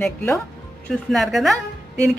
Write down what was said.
నెక్లో చూస్తున్నారు కదా, దీనికి.